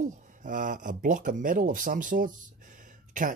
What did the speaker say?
A block of metal of some sorts. Can't